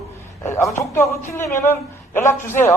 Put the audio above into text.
아마 족도하고 틀리면은 연락 주세요.